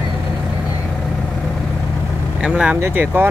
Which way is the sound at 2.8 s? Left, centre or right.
Right.